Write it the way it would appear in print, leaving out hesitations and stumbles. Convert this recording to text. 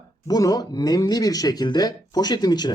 Bunu nemli bir şekilde poşetin içine